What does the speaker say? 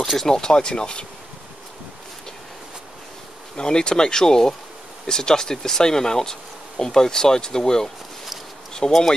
Is not tight enough. Now I need to make sure it's adjusted the same amount on both sides of the wheel. So one way